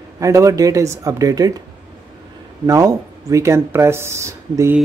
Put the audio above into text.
And our date is updated. Now we can press the